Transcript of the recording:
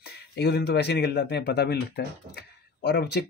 एक दो दिन तो वैसे ही निकल जाते हैं, पता भी नहीं लगता है। और अब चेक।